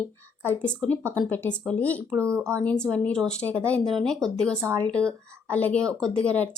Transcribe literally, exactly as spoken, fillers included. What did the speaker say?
కలిపేసుకుని పక్కన పెట్టేసుకోవాలి. ఇప్పుడు ఆనియన్స్ ఇవన్నీ రోస్ట్ అయ్యాయి కదా, ఇందులోనే కొద్దిగా సాల్ట్, అలాగే కొద్దిగా రెడ్.